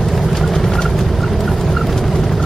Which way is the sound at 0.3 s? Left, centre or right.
Centre.